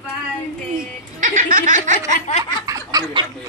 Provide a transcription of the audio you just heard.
Birthday.